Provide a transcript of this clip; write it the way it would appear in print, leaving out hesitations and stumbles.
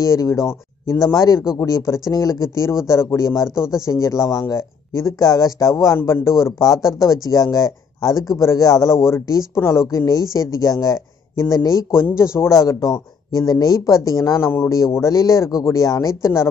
வெளியேறிவிடும். இந்த மாதிரி இருக்கக்கூடிய பிரச்சனைகளுக்கு தீர்வு தரக்கூடிய மருத்துவத்தை செஞ்சிடலாம் வாங்க. இதுக்காக ஸ்டவ் ஆன் பண்ணிட்டு ஒரு பாத்திரத்தை வச்சுக்காங்க. அதுக்கு பிறகு அதில் ஒரு டீஸ்பூன் அளவுக்கு நெய் சேர்த்திக்காங்க. இந்த நெய் கொஞ்சம் சூடாகட்டும். இந்த நெய் பார்த்திங்கன்னா நம்மளுடைய உடலில் இருக்கக்கூடிய அனைத்து